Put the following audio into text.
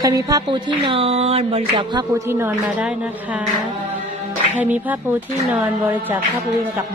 ใครมีผ้าปูที่นอน บริจาคผ้าปูที่นอนมาได้นะคะ ใครมีผ้าปูที่นอนบริจาคผ้าปูที่นอนกับ